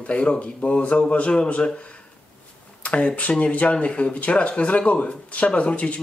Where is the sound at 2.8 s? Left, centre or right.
Left.